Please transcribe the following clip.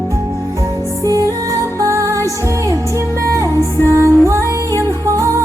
ศิลปาชีพที่แม่สร้างไว้ยังหอ